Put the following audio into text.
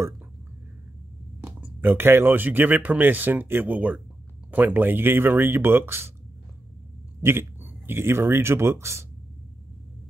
Okay, as long as you give it permission, it will work. Point blank. You can even read your books. You can even read your books.